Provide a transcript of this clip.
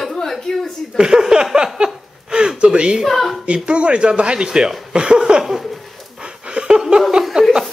どうだ、清と。ちょっと1分後にちゃんと入ってきてよ。